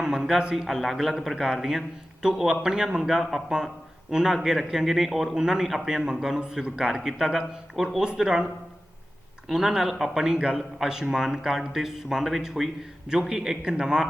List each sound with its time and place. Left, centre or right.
0.0 s a man's voice: centre
3.0 s a man's voice: centre
9.5 s speech: centre